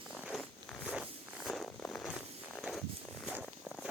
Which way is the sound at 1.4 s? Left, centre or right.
Centre.